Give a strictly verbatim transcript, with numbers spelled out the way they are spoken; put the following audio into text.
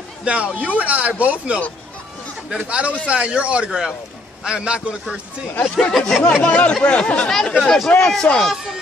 Now, you and I both know that if I don't sign your autograph, I am not going to curse the team. That's good, 'cause it's not my autograph. It's my grandson.